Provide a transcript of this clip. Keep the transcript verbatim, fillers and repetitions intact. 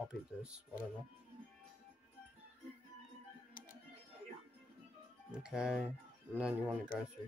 Copied this, whatever. Okay, and then you want to go through.